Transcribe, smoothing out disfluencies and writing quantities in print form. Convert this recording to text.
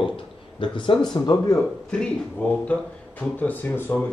Volta. Dakle, sada sam dobio 3 volta puta sinus omega.